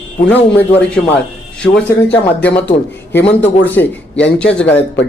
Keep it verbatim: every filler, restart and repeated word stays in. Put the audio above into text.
पुन्हा उमेदवारीची माळ शिवसेनेच्या माध्यमातून हेमंत गोडसे यांच्याच गळ्यात पडली.